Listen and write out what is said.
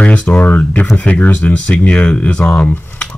Or different figures, the insignia is